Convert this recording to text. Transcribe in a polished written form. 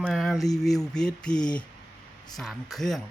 มารีวิว PSP 3 เครื่อง